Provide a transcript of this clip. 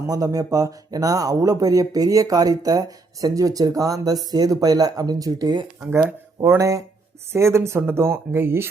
சம்மந்தமேப்பா, ஏன்னா அவ்வளோ பெரிய பெரிய காரியத்தை செஞ்சு வச்சிருக்கான் அந்த சேது பையில அப்படின்னு சொல்லிட்டு அங்கே உடனே சேதுன்னு சொன்னதும் இங்கே.